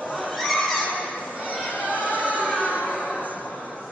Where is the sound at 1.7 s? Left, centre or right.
Left.